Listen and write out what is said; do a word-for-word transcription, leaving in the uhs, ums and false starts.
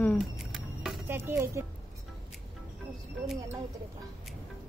சட்டி வச்சு ஒரு ஸ்பூன் எண்ணெய் ஊற்றுறேன்ப்பா.